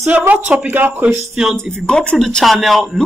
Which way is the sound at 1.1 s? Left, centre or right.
Centre.